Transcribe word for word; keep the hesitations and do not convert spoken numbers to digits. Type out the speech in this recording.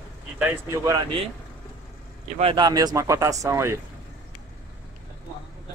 E dez mil Guarani, que vai dar a mesma cotação aí.